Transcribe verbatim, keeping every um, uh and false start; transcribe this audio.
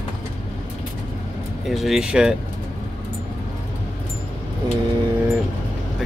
Jeżeli się yy,